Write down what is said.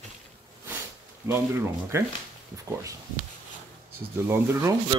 Laundry room, okay? Of course. This is the laundry room.